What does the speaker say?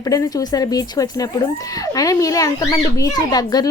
ఎప్పుడైనా చూసారా బీచ్కి వచ్చినప్పుడు? అయినా మీలో ఎంతమంది బీచ్ దగ్గరలో?